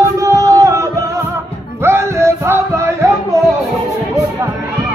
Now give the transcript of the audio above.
Baba, ngcwele Baba yebo.